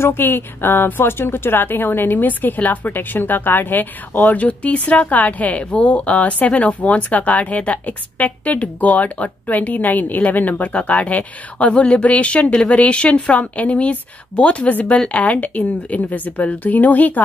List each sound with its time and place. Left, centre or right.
0.0 s a woman's voice: left